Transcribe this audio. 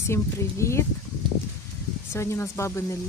Всім привіт! Сьогодні у нас бабине.